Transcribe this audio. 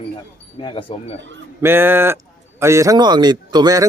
ครับ แม่ก็สมแล้ว แม่ไอ้ทั้งนอกนี่ตัวแม่ทั้ง